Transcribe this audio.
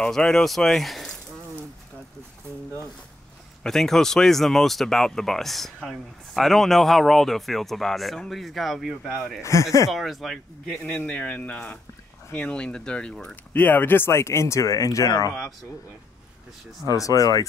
Right, Josue? Got this cleaned up. I think Josue's the most about the bus. I don't know how Raldo feels about it. Somebody's got to be about it as far as like getting in there and handling the dirty work. Yeah, but just like into it in general. Oh, no, absolutely. It's just Josue likes